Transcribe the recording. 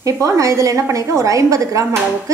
இப்போ நான் இதில் என்ன பண்ணியிருக்கேன், ஒரு 50 கிராம் அளவுக்கு.